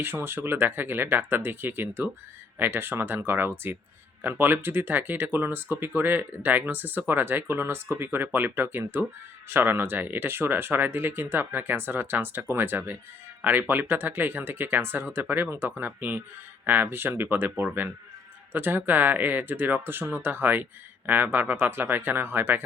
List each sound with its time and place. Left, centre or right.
0.0 s speech: right